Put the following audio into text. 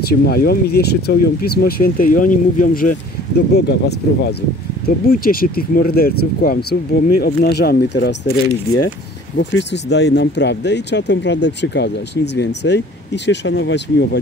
Mają i jeszcze całują Pismo Święte i oni mówią, że do Boga was prowadzą. To bójcie się tych morderców, kłamców, bo my obnażamy teraz tę religię, bo Chrystus daje nam prawdę i trzeba tą prawdę przekazać, nic więcej, i się szanować, miłować.